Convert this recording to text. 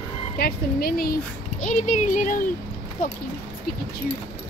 There's a mini, itty bitty little Pikachu.